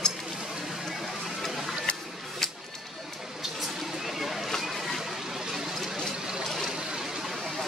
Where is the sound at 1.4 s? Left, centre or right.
Centre.